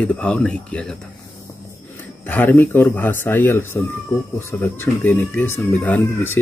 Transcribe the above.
भेदभाव नहीं किया जाता। धार्मिक और भाषाई अल्पसंख्यकों को संरक्षण देने के लिए संविधान में विशेष।